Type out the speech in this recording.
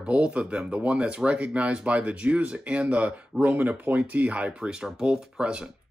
Both of them, the one that's recognized by the Jews and the Roman appointee high priest, are both present.